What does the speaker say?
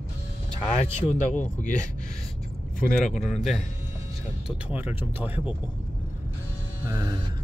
잘 키운다고 거기에 보내라 그러는데 제가 또 통화를 좀 더 해보고.